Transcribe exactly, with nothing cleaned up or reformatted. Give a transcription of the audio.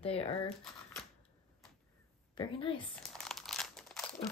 They are very nice.